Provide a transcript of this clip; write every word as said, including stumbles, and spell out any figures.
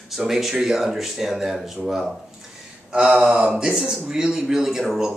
So make sure you understand that as well. Um, this is really, really gonna rely